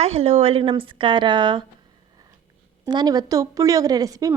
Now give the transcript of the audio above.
Hi hello ಎಲ್ರಿಗೂ ನಮಸ್ಕಾರ. ನಾನಿವತ್ತು ಪುಳಿಯೋಗರೆ ರೆಸಿಪಿ.